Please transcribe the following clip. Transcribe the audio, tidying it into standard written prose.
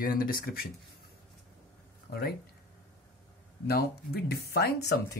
Here in the description. All right. Now we define something.